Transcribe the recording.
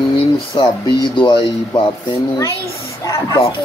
Menino sabido aí, batendo o.